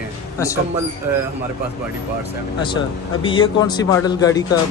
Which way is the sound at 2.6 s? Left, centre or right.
Centre.